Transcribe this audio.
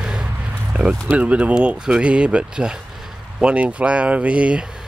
Have a little bit of a walk through here, but one in flower over here.